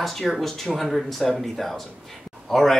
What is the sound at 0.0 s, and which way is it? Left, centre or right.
Speech, centre.